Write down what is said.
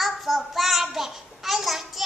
Baby.